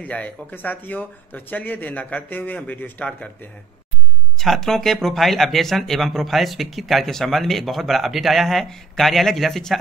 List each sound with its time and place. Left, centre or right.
0.0 s speech: left
4.4 s speech: centre